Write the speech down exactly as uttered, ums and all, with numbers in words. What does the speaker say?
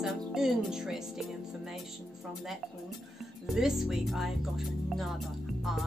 Some interesting information from that one. This week I've got another.